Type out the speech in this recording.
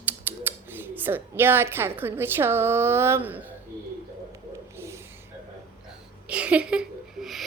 สุดยอดค่ะคุณผู้ชม